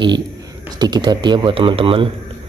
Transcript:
Sedikit hadiah buat teman-teman.